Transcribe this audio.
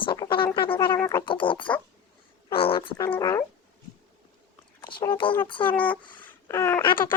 কুকারে আমি পানি গরমও করতে দিয়েছি, হয়ে গেছে পানি গরম। শুরুতেই হচ্ছে আমি আটাটা।